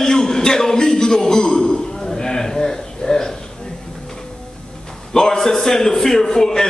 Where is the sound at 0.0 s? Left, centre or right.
Left.